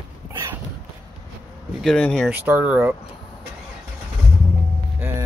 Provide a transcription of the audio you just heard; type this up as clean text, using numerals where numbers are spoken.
You get in here, start her up, and